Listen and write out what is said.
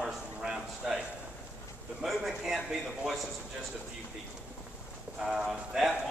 From around the state. The movement can't be the voices of just a few people. That